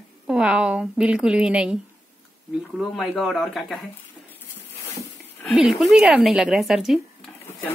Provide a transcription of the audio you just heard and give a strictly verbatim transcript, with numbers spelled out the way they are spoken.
वाह, बिल्कुल भी नहीं। बिल्कुल, ओ my God. और क्या क्या है? बिल्कुल भी गर्म नहीं लग रहा है सर जी।